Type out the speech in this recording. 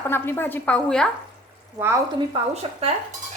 आपण आपली भाजी पाहूया. वाव, तुम्ही पाहू शकताय.